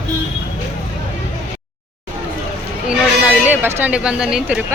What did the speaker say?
ಈಗ ನೋಡ್ರಿ, ನಾವಿಲ್ಲಿ ಬಸ್ ಸ್ಟ್ಯಾಂಡಿಗೆ ಬಂದು ನಿಂತಿರಿಪ್ಪ.